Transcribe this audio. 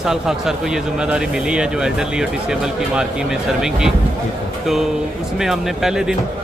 साल खाकसार को ये ज़िम्मेदारी मिली है जो एल्डरली और डिसेबल की मार्की में सर्विंग की, तो उसमें हमने पहले दिन।